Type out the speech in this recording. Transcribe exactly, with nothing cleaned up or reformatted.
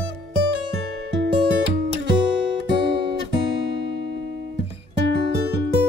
(no speech)